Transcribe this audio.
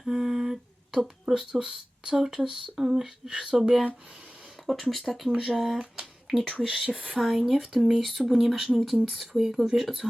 to po prostu cały czas myślisz sobie o czymś takim, że nie czujesz się fajnie w tym miejscu, bo nie masz nigdzie nic swojego, wiesz, o co